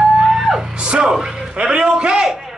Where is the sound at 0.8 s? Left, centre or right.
Right.